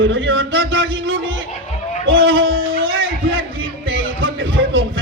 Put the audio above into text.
โดยที่โดนยิงลูกนี้ โอ้โห เพื่อนยิงแต่อีกคนหนึ่งไม่มง